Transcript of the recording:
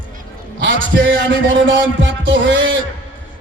আজকে আমি মনোনয়ন প্রাপ্ত হয়ে।